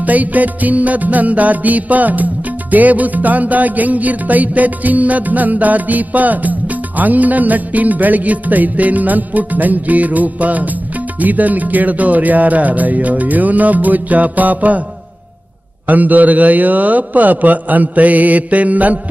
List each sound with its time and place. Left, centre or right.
0.0 s music: right
15.9 s music: right